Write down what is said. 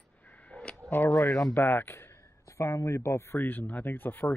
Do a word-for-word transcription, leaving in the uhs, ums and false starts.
All right, I'm back. It's finally above freezing. I think it's the first